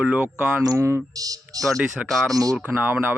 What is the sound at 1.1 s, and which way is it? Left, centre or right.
Speech, right.